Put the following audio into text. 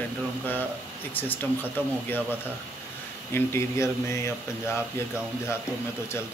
ग्राइंडरों का एक सिस्टम ख़त्म हो गया हुआ था इंटीरियर में या पंजाब या गांव देहातों में तो चलता।